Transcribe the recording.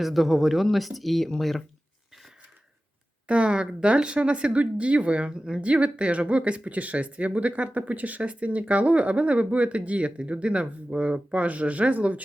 Договоренность і мир. Так, далі у нас ідуть діви. Діви теж, або якесь путешествие, буде карта путешественника, або ви будете діяти. Людина в паж жезлов.